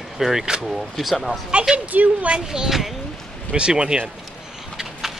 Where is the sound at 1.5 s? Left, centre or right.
Right.